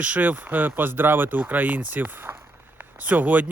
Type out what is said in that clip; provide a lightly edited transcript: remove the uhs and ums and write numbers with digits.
Вирішив поздравити українців сьогодні.